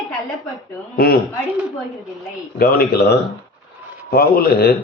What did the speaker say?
தள்ளப்பட்டும் மடிந்து போகிறதில்லை. கவனிக்கலாம், பவுலு.